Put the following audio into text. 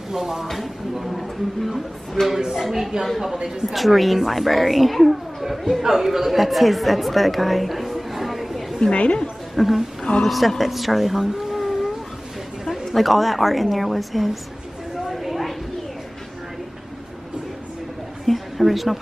Lalani. Really sweet young couple. They just got Dream library. Oh, you really That's his, that's the guy. He made it? Mm-hmm. All the stuff that's Charlie hung. Like all that art in there was his. Yeah, original.